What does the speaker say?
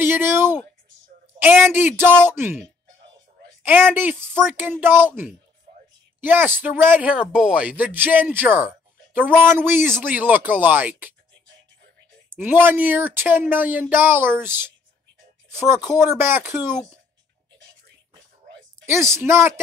Do you do? Andy Dalton. Andy freaking Dalton. Yes, the red hair boy, the ginger, the Ron Weasley lookalike. 1 year, $10 million for a quarterback who is not